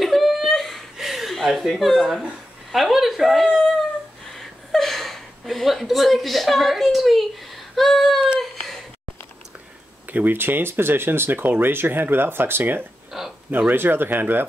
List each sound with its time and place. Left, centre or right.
0.0 s a sound: centre
2.0 s speech: centre
7.7 s a sound: centre
8.4 s meow: centre
10.0 s speech: right
13.1 s speech: centre
13.5 s speech: right